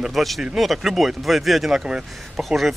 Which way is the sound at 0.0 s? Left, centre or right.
Centre.